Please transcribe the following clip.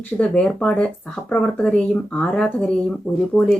വേർപാട് സഹപ്രവർത്തകരെയും ആരാധകരെയും ഒരുപോലെ.